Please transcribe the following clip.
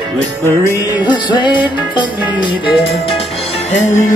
With Marie who's waiting for me there. Every